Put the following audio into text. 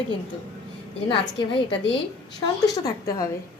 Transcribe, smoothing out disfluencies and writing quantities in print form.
কিন্তু এই জন্য আজকে ভাই এটা দিয়েই সন্তুষ্ট থাকতে হবে।